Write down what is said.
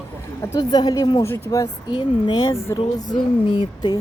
А тут взагалі можуть вас і не зрозуміти.